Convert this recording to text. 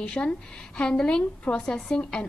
Handling, processing, and